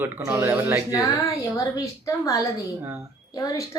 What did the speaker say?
కొట్టుకున్న వాళ్ళు ఎవరు లైక్ చేయరు. ఎవరి ఇష్టం వాళ్ళది, ఎవరి ఇష్టం.